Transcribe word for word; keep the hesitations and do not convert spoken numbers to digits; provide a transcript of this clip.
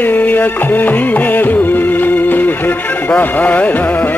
अखिन में रूह बहारा।